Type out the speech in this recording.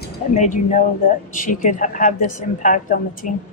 That made you know that she could have this impact on the team?